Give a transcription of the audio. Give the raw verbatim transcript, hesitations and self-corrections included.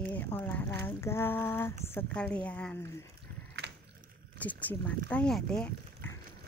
Olahraga sekalian cuci mata ya, Dek.